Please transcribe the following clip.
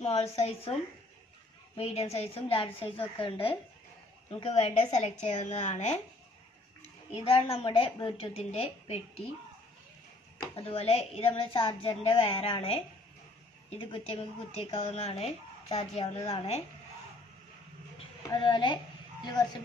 Small സൈസും medium സൈസും large സൈസും ഒക്കെ ഉണ്ട്. നമുക്ക് വേണ്ടത് സെലക്ട് ചെയ്യാവുന്നതാണ്. ഇതാണ് നമ്മുടെ ബ്ലൂടൂത്തിന്റെ പെട്ടി. അതുപോലെ ഇത് നമ്മുടെ ചാർജറിന്റെ വയറാണ്. ഇത് കുത്തി നമുക്ക് കുത്തിയേക്കാവുന്നതാണ്, ചാർജ് ചെയ്യാവുന്നതാണ്. അതുപോലെ ഇതിൽ കുറച്ച്.